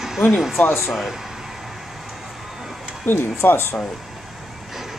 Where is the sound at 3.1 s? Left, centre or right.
Left.